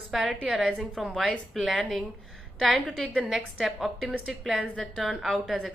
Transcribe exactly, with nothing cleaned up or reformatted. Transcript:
Prosperity arising from wise planning. Time to take the next step. Optimistic plans that turn out as